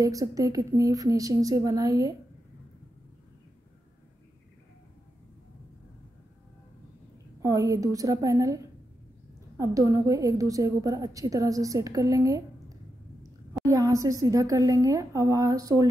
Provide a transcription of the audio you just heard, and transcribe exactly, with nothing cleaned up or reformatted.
देख सकते हैं कितनी फिनिशिंग से बना ये। और ये दूसरा पैनल। अब दोनों को एक दूसरे के ऊपर अच्छी तरह से सेट कर लेंगे और यहाँ से सीधा कर लेंगे। अब सोल्डर।